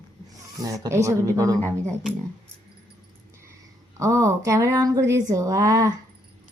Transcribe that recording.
না, এত টোপাটুপি করো। এইসব ডিপার্টমেন্ট আমি থাকি না। ও, ক্যামেরা অন করে দিয়েছো, বাহ।